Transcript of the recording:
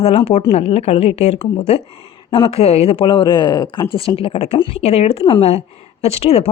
அதெல்லாம் போட்டு நல்லா கலரிட்டே இருக்கும்போது நமக்கு இது போல் ஒரு கன்சிஸ்டன்ட்டில் கிடைக்கும். இதை எடுத்து நம்ம வச்சுட்டு இதை.